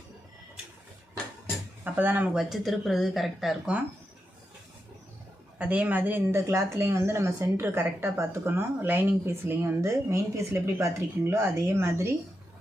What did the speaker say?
அப்போ தான் நமக்கு வச்சு திருப்புறது கரெக்டாக இருக்கும். அதே மாதிரி இந்த கிளாத்லேயும் வந்து நம்ம சென்ட்ரு கரெக்டாக பார்த்துக்கணும். லைனிங் பீஸ்லேயும் வந்து மெயின் பீஸில் எப்படி பார்த்துருக்கீங்களோ அதே மாதிரி.